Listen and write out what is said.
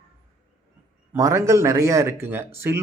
மரங்கள் நிறையா இருக்குங்க.